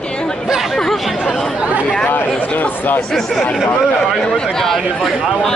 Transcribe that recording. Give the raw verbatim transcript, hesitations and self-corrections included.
It'll be fine. It's gonna suck. It's not dark. Are you with the guy? He's like, I want.